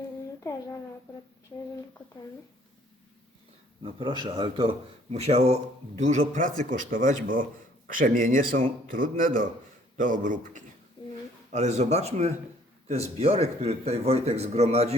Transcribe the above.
No też, ale akurat przywiozłem tylko ten. No proszę, ale to musiało dużo pracy kosztować, bo krzemienie są trudne do obróbki. Ale zobaczmy te zbiory, które tutaj Wojtek zgromadził.